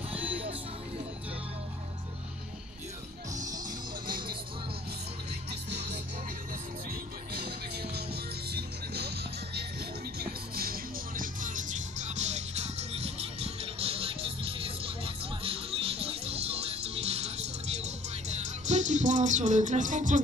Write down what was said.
Petit point sur le classement.